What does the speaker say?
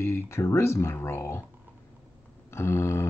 charisma roll.